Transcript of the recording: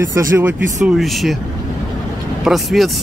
Живописующий просвет.